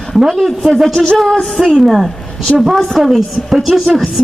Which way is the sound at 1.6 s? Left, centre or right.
Centre.